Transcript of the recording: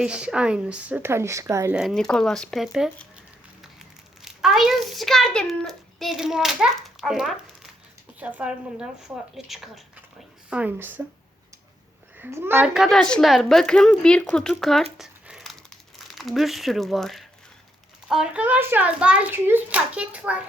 Aynısı Talisca ile Nicolas Pepe. Aynısı çıkar dedim orada ama bu sefer bundan farklı çıkar. Aynısı. Aynısı. Bunlar Arkadaşlar bakın, bir kutu kart bir sürü var. Arkadaşlar, belki 100 paket var.